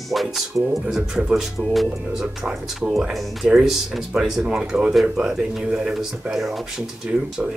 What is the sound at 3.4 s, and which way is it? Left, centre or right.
Speech, centre.